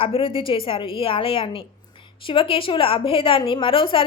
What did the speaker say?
అభివృద్ధి చేశారు ఈ ఆలయాన్ని. శివకేశవుల అభేదాన్ని మరోసారి.